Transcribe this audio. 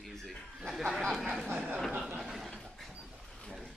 Easy.